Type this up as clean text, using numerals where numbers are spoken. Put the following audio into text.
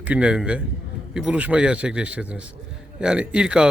Günlerinde bir buluşma gerçekleştirdiniz. Yani ilk